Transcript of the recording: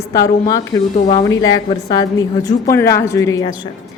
વિસ્તારોમાં ખેડૂતો વાવણી લાયક વરસાદની હજુ પણ રાહ જોઈ રહ્યા છે.